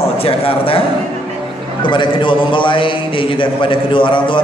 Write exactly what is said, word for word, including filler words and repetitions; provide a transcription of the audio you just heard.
Jakarta. Kepada kedua mempelai dan juga kepada kedua orang tua.